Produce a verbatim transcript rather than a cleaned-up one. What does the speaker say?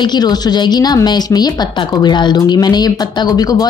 हल्की रोस्ट हो जाएगी ना, मैं इसमें ये पत्ता गोभी डाल दूंगी। मैंने ये पत्ता गोभी को बहुत